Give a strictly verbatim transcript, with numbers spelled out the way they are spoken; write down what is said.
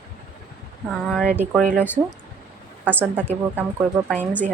Ready কৰি লৈছোঁ। পাছত বাকীবোৰ কাম কৰিব পাৰিম যিহেতু।